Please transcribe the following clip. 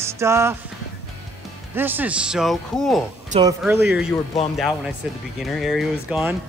Stuff. This is so cool. So if earlier you were bummed out when I said the beginner area was gone,